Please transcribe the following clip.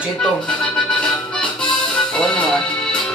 Cheto. Hoy nomás.